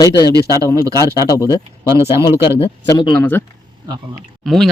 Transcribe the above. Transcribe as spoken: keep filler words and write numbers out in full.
Light எப்படி start ஆகும்? இப்போ கார் ஸ்டார்ட் ஆக போகுது பாருங்க. செம்ம லுக்காக இருக்குது. சார், மூவ் பண்ணலாமா சார்? ஆ, பண்ணலாம். மூவிங்.